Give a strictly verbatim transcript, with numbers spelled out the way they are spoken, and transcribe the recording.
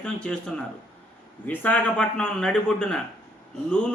చేస్తున్నారు. విశాఖపట్నం నడిబొడ్డున లూలు.